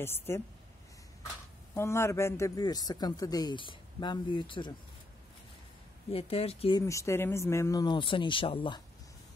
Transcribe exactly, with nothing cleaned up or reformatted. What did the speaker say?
Kestim. Onlar bende büyür, sıkıntı değil. Ben büyütürüm. Yeter ki müşterimiz memnun olsun inşallah.